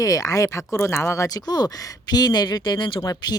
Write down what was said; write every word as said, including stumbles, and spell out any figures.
아예 밖으로 나와가지고 비 내릴 때는 정말 비.